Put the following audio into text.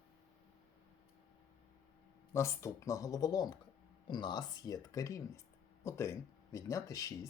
Наступна головоломка. У нас є така рівність. 1 відняти 6.